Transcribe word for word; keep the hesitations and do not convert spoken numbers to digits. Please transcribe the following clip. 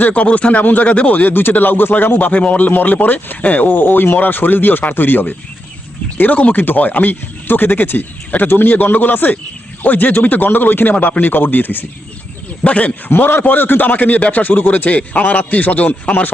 যে কবরস্থানে এমন জায়গা দেবো যে দুই চারটে লাউ গাছ লাগামু, বাপে মরলে- মরলে পরে হ্যাঁ ও ওই মরার শরীর দিয়েও সার তৈরি হবে। এরকমও কিন্তু হয়, আমি চোখে দেখেছি। একটা জমি নিয়ে গন্ডগোল আছে, ওই যে জমিতে গন্ডগোল ওইখানে আমার বাপে নিয়ে কবর দিয়ে থুইছি। দেখেন, মরার পরেও কিন্তু আমাকে নিয়ে ব্যবসা শুরু করেছে আমার আত্মীয় স্বজন, আমার।